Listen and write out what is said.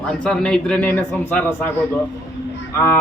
ಅನುಸರಣೆ ಇದ್ರೇನೆ ಸಂಸಾರ ಸಾಗೋದು.